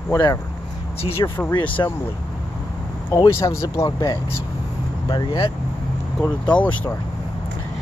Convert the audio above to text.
Whatever. It's easier for reassembly. Always have Ziploc bags. Better yet, go to the dollar store.